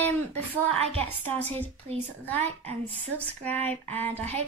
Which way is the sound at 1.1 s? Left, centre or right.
Centre.